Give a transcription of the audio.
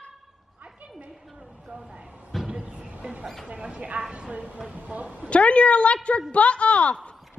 I can make her go nice. It's interesting when she actually like looks. Turn your electric butt off.